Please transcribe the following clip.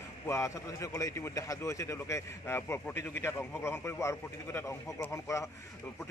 ছাত্ৰ ছাত্ৰীসকলে ইতিমধ্যে সাজু হৈছে, তেওঁলোকে প্ৰতিযোগিতাত অংশগ্ৰহণ কৰিব আৰু প্ৰতিযোগিতাত অংশগ্ৰহণ কৰা।